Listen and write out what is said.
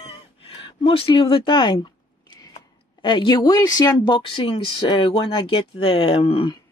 Mostly of the time. You will see unboxings when I get the